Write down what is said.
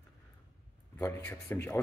Weil ich habe es nämlich